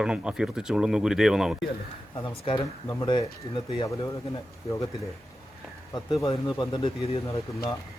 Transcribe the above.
അഭ്യർത്ഥിച്ചുകൊള്ളുന്നു ഗുരുദേവനാമത്തിൽ. നമസ്കാരം. നമ്മുടെ ഇന്നത്തെ ഈ അവലോകന യോഗത്തിൽ 10, 11, 12 തീയതിയിൽ നടക്കുന്ന